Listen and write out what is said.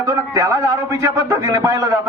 ना, त्यालाच आरोपीच्या पद्धतीने पाहिलं जातं.